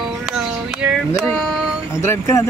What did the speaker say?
Row your Dali. boat. Ah, drive ka na.